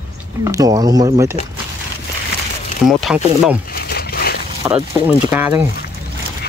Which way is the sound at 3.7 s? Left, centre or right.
Left.